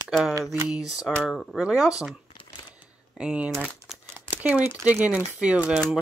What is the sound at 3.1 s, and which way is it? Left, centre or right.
Speech, centre.